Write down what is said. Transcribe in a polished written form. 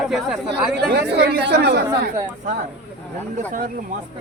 చేశారు సార్. ఆ విధంగా చేయండి అని సార్. రెండు సార్లు.